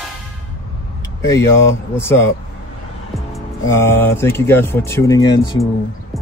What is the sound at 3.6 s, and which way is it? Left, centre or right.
Speech, centre.